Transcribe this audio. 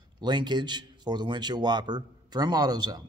linkage for the windshield wiper from AutoZone.